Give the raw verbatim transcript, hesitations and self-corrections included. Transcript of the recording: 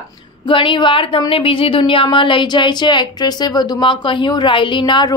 ઘણીવાર તમને બીજી દુનિયામાં લઈ જાય છે. એક્ટ્રેસે વધુમાં કહ્યું, રાયલીના.